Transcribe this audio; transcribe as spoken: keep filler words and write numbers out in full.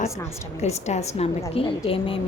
కృష్ణాష్టమి. కృష్ణాష్టమికి ఏమేమి.